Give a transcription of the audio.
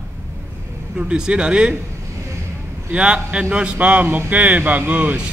Nutrisi dari ya endosperm. Oke, bagus.